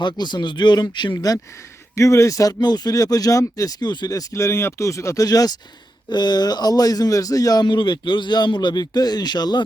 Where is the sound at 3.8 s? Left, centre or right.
Left.